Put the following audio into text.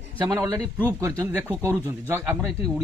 ସେମାନେ already prove କରିଛନ୍ତି, ଦେଖ କରୁଛନ୍ତି। ଆମର ଏଠି।